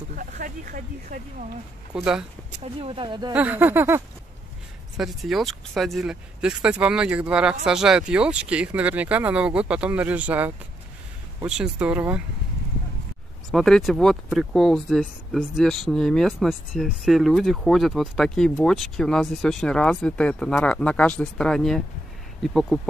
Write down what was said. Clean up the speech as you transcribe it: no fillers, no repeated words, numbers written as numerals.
Ходи, ходи, ходи, мама. Куда? Ходи вот так, да. Смотрите, елочку посадили. Здесь, кстати, во многих дворах сажают елочки. Их наверняка на Новый год потом наряжают. Очень здорово. Смотрите, вот прикол здесь, здешней местности. Все люди ходят вот в такие бочки. У нас здесь очень развито это на каждой стороне. И покупают.